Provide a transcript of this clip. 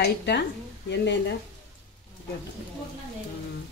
லைட்டாக எண்ணெயில்.